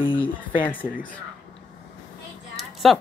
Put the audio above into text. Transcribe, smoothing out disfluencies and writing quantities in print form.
fan series. So.